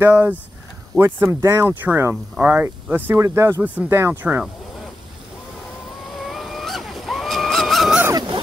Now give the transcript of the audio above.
Does with some down trim. All right, let's see what it does with some down trim.